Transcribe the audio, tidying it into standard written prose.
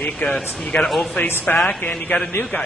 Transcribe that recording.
You got an old face back and you got a new guy.